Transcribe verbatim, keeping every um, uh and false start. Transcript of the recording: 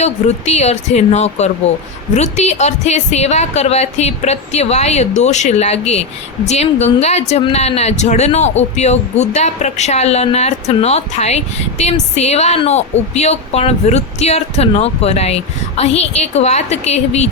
વૃત્તિ અર્થે ન કરવો. વૃત્તિ અર્થે સેવા કરવાથી પ્રત્યવાય દોષ લાગે. જેમ ગંગા જમનાના જળનો ઉપયોગ ગુદા પ્રક્ષાલનાર્થ ન થાય તેમ સેવાનો ઉપયોગ પણ વૃત્ત્યર્થ ન કરાય. અહીં એક વાત કહેવી.